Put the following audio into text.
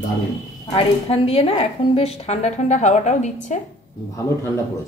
দারুণ। আর এখান দিয়ে না এখন বেশ ঠান্ডা ঠান্ডা হাওয়াটাও দিচ্ছে, ভালো ঠান্ডা পড়েছে।